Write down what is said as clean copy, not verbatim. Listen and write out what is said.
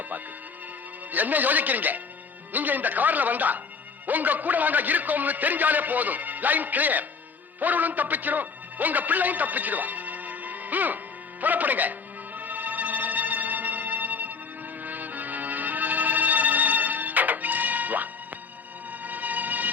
பாக்கு. என்ன யோசிக்கிறீங்க? நீங்க இந்த கார்ல வந்தா உங்க கூட நாங்க இருக்கோம்னு தெரிஞ்சாலே போதும், லைன் கிளியர். பொருளும் தப்பிச்சிரும், உங்க பிள்ளையும் தப்பிச்சிருவான். புறப்படுங்க. வா.